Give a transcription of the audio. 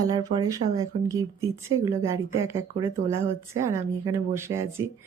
খেলার পরে সব এখন গিফট দিচ্ছে, এগুলো গাড়িতে এক এক করে তোলা হচ্ছে, আর আমি এখানে বসে আছি।